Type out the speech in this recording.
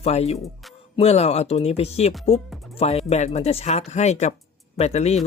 ไฟอยู่ เมื่อเราเอาตัวนี้ไปคีบปุ๊บ ไฟแบตมันจะชาร์จให้กับแบตเตอรี่